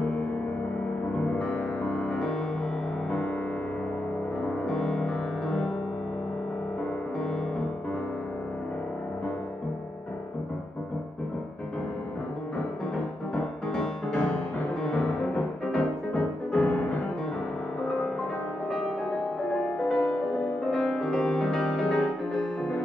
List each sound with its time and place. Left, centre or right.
0.0 s music: left
4.6 s music: centre
12.5 s music: centre
19.5 s music: centre